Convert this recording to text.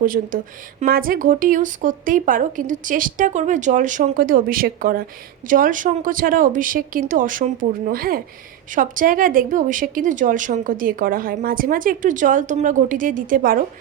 পর্যন্ত। মাঝে ঘটি ইউজ করতেই পারো, কিন্তু চেষ্টা করবে জল শঙ্খ দিয়ে অভিষেক করা। জল শঙ্খ ছাড়া অভিষেক কিন্তু অসম্পূর্ণ। হ্যাঁ, সব জায়গায় দেখবে অভিষেক কিন্তু জল শঙ্খ দিয়ে করা হয়। মাঝে মাঝে একটু জল তোমরা ঘটি দিয়ে দিতে পারো।